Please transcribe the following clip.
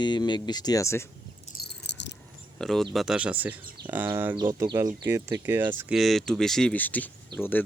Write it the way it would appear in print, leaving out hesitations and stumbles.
মেঘ বৃষ্টি আছে, রোদ বাতাস আছে। গতকালকে থেকে আজকে একটু বেশি বৃষ্টি, রোদের।